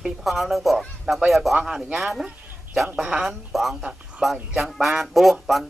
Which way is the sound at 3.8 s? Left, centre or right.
Centre.